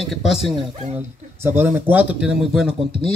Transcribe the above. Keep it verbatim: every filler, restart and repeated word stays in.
Que pasen a, con el Salvador M cuatro, tiene muy buenos contenidos.